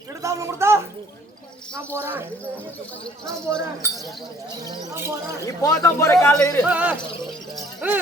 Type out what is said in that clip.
எடுத்தாம கொடுத்தா நான் போறேன், நான் போறேன், நான் போறேன். நீ போதான் போற, காலைல இரு.